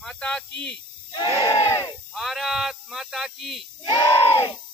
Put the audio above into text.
माता की जय। भारत माता की।